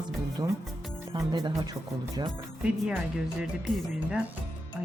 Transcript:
Buldum. Pembe daha çok olacak. Ve diğer gözleri de birbirinden.